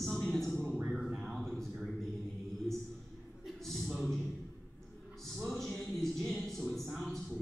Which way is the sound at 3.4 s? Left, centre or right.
Centre.